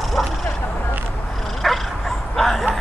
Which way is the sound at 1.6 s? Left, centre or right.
Centre.